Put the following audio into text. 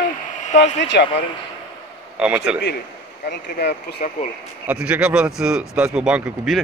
Stați degeaba, are Am înțeles. Bile care nu trebuia puse acolo. Ați încercat vreodată să stați pe o bancă cu bile?